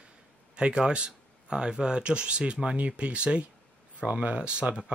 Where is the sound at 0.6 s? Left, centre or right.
Right.